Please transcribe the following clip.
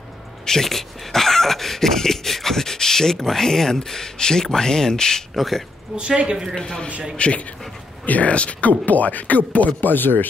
Shake. Shake my hand. Shake my hand. Shh. Okay. Well, shake if you're going to tell him to shake. Shake. Yes. Good boy. Good boy, Buzzer.